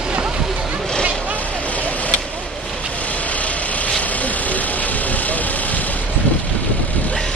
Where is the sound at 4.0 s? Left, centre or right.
Left.